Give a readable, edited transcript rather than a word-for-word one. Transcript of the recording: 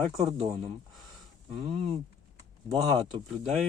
кордоном. Багато б людей.